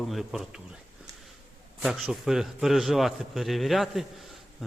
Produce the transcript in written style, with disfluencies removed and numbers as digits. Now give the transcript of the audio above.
Апаратури. Так що переживати, перевіряти.